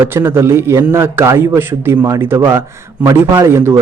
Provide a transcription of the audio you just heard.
ವಚನದಲ್ಲಿ ಎನ್ನ ಕಾಯುವ ಶುದ್ಧಿ ಮಾಡಿದವ ಮಡಿವಾಳ ಎಂದು.